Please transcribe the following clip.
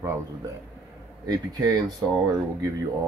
Problems with that. APKInstaller will give you all